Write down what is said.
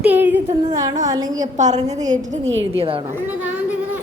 എഴുതി തന്നതാണോ അല്ലെങ്കിൽ പറഞ്ഞത് കേട്ടിട്ട് നീ എഴുതിയതാണോ? അല്ല, ഞാൻ.